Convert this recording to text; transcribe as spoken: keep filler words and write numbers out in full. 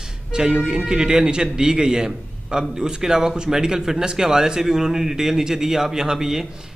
चाहिए होगी। इनकी डिटेल नीचे दी गई है। अब उसके अलावा कुछ मेडिकल फिटनेस के हवाले से भी उन्होंने डिटेल नीचे दी है, आप यहाँ भी ये।